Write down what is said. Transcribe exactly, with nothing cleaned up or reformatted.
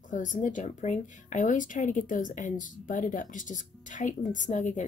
Closing the jump ring. I always try to get those ends butted up just as tight and snug against.